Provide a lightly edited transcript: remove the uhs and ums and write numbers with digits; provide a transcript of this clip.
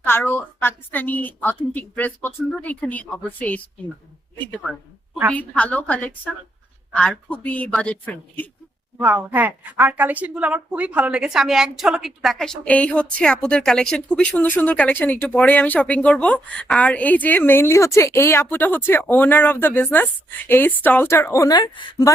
কারো Pakistani authentic dress পছন্দ হলে এখানে অবশ্যই এসে কিনতে পারবেন। খুবই ভালো কালেকশন আর খুবই budget friendly. Wow, হ্যাঁ, আর কালেকশন গুলো আমার খুবই ভালো লেগেছে। আমি এক ঝলক একটু দেখাই। এই হচ্ছে আপুদের কালেকশন, খুবই সুন্দর সুন্দর কালেকশন। একটু পরে আমি শপিং করব। আর এই যে মেইনলি হচ্ছে এই আপুটা হচ্ছে owner of the business, এই স্টলটার ওনার।